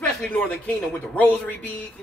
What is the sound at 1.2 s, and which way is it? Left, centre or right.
Speech, left.